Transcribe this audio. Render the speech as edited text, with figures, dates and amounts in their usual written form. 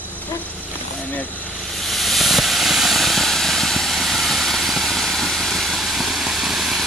את האמת.